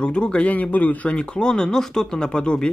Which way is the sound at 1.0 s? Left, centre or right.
Left.